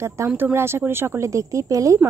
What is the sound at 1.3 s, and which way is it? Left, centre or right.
Speech, right.